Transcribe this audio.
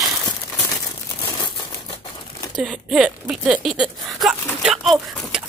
Here, beat that, eat that. Oh.